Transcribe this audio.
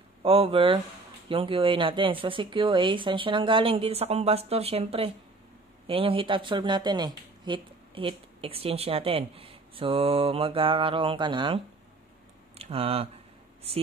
Over yung QA natin. So, si QA, saan siya nanggaling? Dito sa combustor, syempre. Yan yung heat absorb natin eh. Heat exchange natin. So, magkakaroon ka ng